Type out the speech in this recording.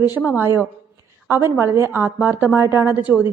വിഷമമായോ? അവൻ വളരെ ആത്മാർത്ഥമായിട്ടാണത് ചോദിച്ചത്.